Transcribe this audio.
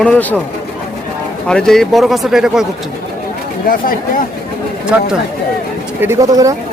1500। আর এই যে এই বড় কাঁচাটা এটা কয় করছে? চারটা। এটি কত করে?